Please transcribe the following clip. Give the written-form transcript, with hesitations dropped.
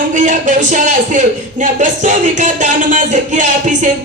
ગૌશાળા છે, ત્યાં 200 વીઘા દાનમાં જગ્યા આપી છે.